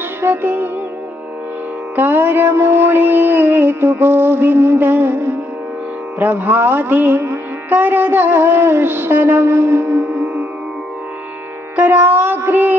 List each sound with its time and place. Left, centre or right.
0.2 s music: right
2.0 s music: right
7.7 s mantra: right
11.7 s music: right